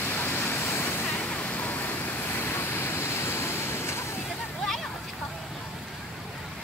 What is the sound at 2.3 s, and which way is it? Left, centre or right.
Vehicle, left.